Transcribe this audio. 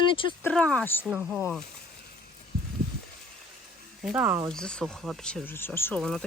Нічого страшного. Да, ось засохло вообще вже. А що воно?